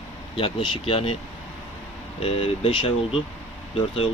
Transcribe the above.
Yaklaşık yani 5 ay oldu. 4 ay oldu.